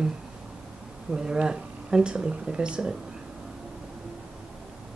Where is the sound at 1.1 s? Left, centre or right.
Centre.